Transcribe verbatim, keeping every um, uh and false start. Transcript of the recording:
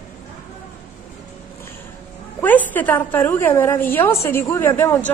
Queste tartarughe meravigliose di cui vi abbiamo già